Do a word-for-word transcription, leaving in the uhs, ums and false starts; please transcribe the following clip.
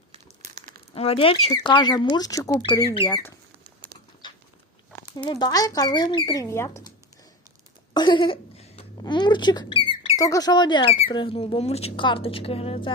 Валерчик каже Мурчику привіт. Ну да, я кажу йому привіт. Мурчик тільки що Валера пригнув, бо Мурчик карточки гризе.